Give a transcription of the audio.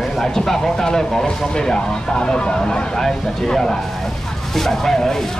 来700块大热狗拢准备了啊，大热狗来，来，直接要来100块而已。